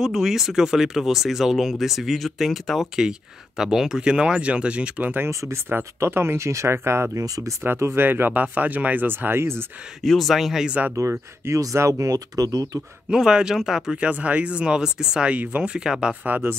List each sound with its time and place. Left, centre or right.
0.0 s speech: centre; by 5.1 s right
5.3 s speech: right
5.9 s speech: right
7.6 s speech: right
10.0 s speech: centre
11.0 s speech: right
13.1 s speech: centre
13.9 s speech: right
15.3 s speech: right
15.6 s speech: centre